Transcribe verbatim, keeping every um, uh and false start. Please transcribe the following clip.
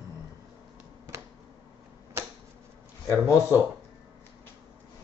Hermoso.